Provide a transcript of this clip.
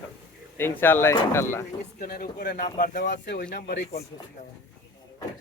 ইনশাল্লাহ ইনশাল্লাহ। স্ক্রিনের উপরে নাম্বার দেওয়া আছে, ওই নাম্বারেই কল করছিলাম আমি।